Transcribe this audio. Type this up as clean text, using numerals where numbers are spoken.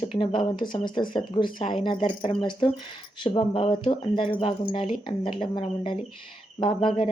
సుఖినో భవంతు. సమస్త సద్గురు సాయినాథ్ అర్పణమస్తు. శుభం భవతు. అందరూ బాగుండాలి, అందరిలో మనం ఉండాలి. బాబాగారి.